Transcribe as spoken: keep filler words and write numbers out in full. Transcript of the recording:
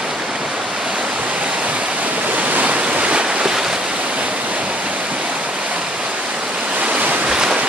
(no speech)